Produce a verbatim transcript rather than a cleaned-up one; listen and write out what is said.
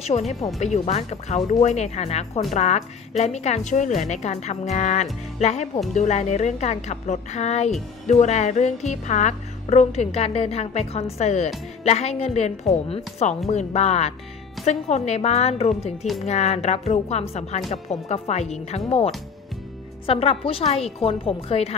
ชวนให้ผมไปอยู่บ้านกับเขาด้วยในฐานะคนรักและมีการช่วยเหลือในการทำงานและให้ผมดูแลในเรื่องการขับรถให้ดูแลเรื่องที่พักรวมถึงการเดินทางไปคอนเสิร์ตและให้เงินเดือนผม สองหมื่น บาทซึ่งคนในบ้านรวมถึงทีมงานรับรู้ความสัมพันธ์กับผมกับฝ่ายหญิงทั้งหมด สำหรับผู้ชายอีกคนผมเคยถ